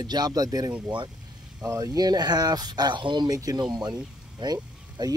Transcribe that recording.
A job that I didn't want. A year and a half at home making no money, right? A year.